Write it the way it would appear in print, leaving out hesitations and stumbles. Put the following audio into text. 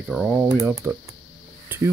Are all the way up to